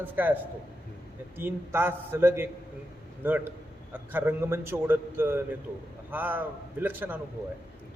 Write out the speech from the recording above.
काय असतो, 3 तास सलग एक नट अख्खा रंगमंच ओढत नेतो, हा विलक्षण अनुभव आहे.